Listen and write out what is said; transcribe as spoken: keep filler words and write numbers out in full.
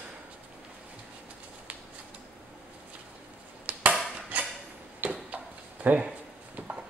Okay.